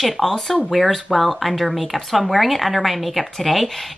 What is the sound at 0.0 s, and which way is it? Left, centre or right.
Speech, centre.